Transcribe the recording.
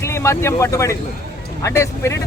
నకిలీ మద్యం పట్టుబడింది. అంటే స్పిరిట్.